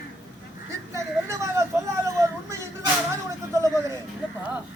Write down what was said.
இத்தனை வருடமாக சொல்லாத ஒரு உண்மை என்று நான் உனக்கு சொல்ல போகிறேன். இல்லப்பா.